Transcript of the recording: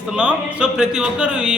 so ప్రతి ఒక్కరు ఈ